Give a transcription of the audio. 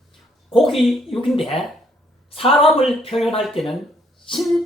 고기 육인데 사람을 표현할 때는.